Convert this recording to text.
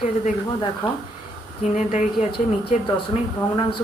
আছে দেখবো, দেখো তিনের দাগে কি আছে, নিচের দশমিক ভগ্নাংশ।